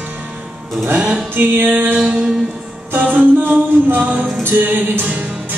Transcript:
Well, at the end of a long, long day.